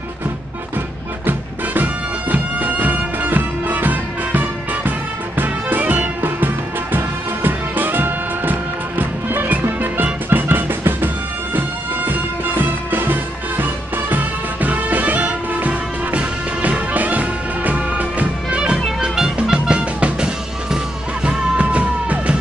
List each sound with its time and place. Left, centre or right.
1.2 s music: right
21.3 s music: right